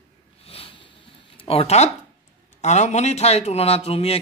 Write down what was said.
অৰ্থাৎ আৰম্ভণি ঠাইৰ তুলনাত ৰুমিয়ে।